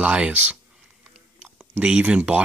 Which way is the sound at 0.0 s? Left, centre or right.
Right.